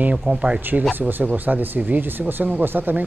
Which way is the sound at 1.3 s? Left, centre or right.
Right.